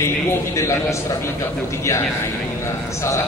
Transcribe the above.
Nei luoghi della nostra vita quotidiana, in una sala.